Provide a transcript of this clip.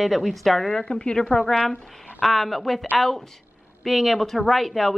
That we've started our computer program. Without being able to write though,